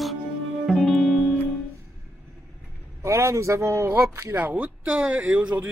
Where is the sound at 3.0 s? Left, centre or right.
Right.